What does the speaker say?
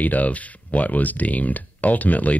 Of what was deemed ultimately.